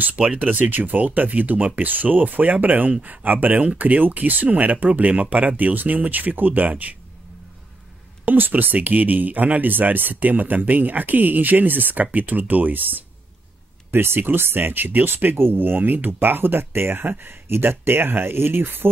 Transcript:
Pode trazer de volta à vida uma pessoa foi Abraão. Abraão creu que isso não era problema para Deus, nenhuma dificuldade. Vamos prosseguir e analisar esse tema também aqui em Gênesis capítulo 2, versículo 7. Deus pegou o homem do barro da terra e da terra ele